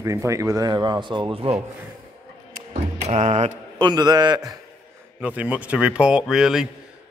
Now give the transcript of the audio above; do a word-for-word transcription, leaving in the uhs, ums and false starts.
Been painted with an air arsehole as well. And under there, nothing much to report really.